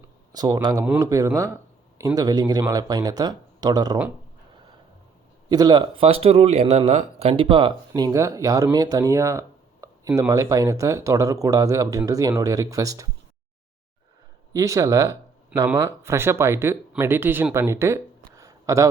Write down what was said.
So நாங்கள் 3 பேர் தான் இந்த வெள்ளியங்கிரி மலை பயணத்தை தொடர்றோம். இதில் ஃபஸ்ட்டு ரூல் என்னென்னா, கண்டிப்பாக நீங்கள் யாருமே தனியாக இந்த மலை பயணத்தை தொடரக்கூடாது அப்படின்றது என்னுடைய ரிக்வெஸ்ட். ஈஷாவில் நாம் ஃப்ரெஷ்அப் ஆகிட்டு மெடிடேஷன் பண்ணிவிட்டு, அதாவது.